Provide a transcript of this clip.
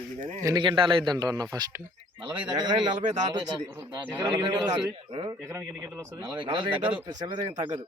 ఎన్ని క్వింటాలు అయిద్దంటావు అన్న ఫస్ట్? 40. ఎకరానికి 40 దాటొచ్చింది. ఎకరానికి ఎన్ని క్వింటాలు వస్తుంది? ఎకరానికి ఎన్ని క్వింటాలు వస్తుంది? 40 క్వింటాలు చిల్లర ఏం తగ్గదు.